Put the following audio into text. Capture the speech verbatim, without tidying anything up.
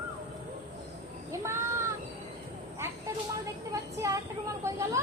এমা, একটা রুমাল দেখতে পাচ্ছি, আর একটা রুমাল কই গেল?